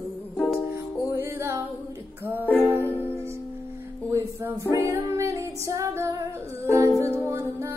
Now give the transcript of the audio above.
Without a cause. We found freedom in each other, life with one another.